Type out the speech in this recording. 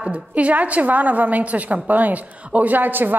E já ativar novamente suas campanhas, ou já ativar